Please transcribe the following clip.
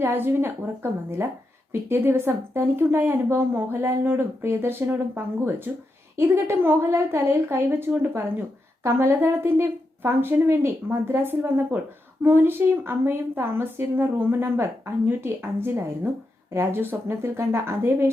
രാജുവിന് ഉറക്കം വന്നില്ല. പിറ്റേ ദിവസം തനിക്കുണ്ടായ അനുഭവം മോഹൻലാലിനോടും പ്രിയദർശനോടും പങ്കുവച്ചു. ഇത് കേട്ട് മോഹൻലാൽ തലയിൽ കൈവച്ചുകൊണ്ട് പറഞ്ഞു, കമലദളത്തിന്റെ ഫംഗ്ഷനു വേണ്ടി മദ്രാസിൽ വന്നപ്പോൾ മോനിഷയും അമ്മയും താമസിച്ചിരുന്ന റൂം നമ്പർ 505-ലായിരുന്നു. രാജു സ്വപ്നത്തിൽ കണ്ട അതേ.